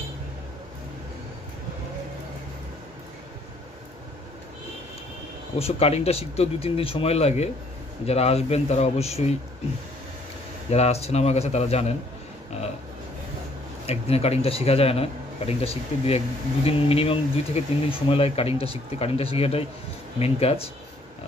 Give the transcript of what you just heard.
অবশ্য কাটিংটা শিখতেও 2-3 দিন সময় লাগে। যারা আসবেন তারা অবশ্যই, যারা আসছেন আমার কাছে তারা জানেন, একদিনে কাটিংটা শেখা যায় না। কাটিংটা শিখতে দুদিন মিনিমাম 2 থেকে 3 দিন সময় লাগে কাটিংটা শিখতে। কাটিংটা শেখাটাই মেন কাজ।